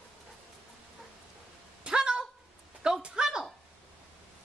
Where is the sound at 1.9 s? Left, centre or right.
Centre.